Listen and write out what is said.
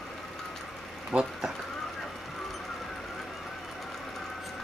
Вот так.